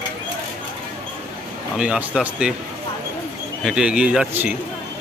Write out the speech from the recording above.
আমি আস্তে আস্তে হেঁটে এগিয়ে যাচ্ছি।